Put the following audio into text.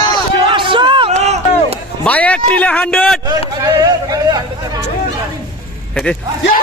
ভাই, এক নিলে 100।